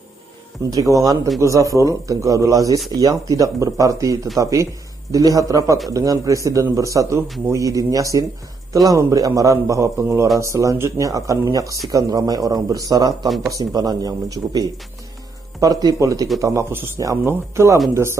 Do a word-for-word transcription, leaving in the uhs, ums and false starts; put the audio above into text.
Menteri Kewangan Tengku Zafrul Tengku Abdul Aziz yang tidak berparti tetapi dilihat rapat dengan Presiden Bersatu Muhyiddin Yassin telah memberi amaran bahawa pengeluaran selanjutnya akan menyaksikan ramai orang bersara tanpa simpanan yang mencukupi. Parti politik utama khususnya UMNO telah mendesak.